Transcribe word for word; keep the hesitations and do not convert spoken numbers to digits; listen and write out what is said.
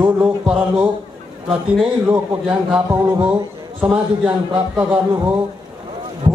यो लोक परलोक र तिनै लोकको ज्ञान थाहा पाउनुभयो, समाधि ज्ञान प्राप्त गर्नुभयो।